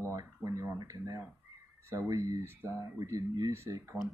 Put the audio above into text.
Like when you're on a canal. So we didn't use their.